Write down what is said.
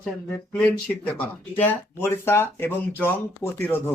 যে plane sheet করা, এটা মরিচা এবং জং প্রতিরোধক।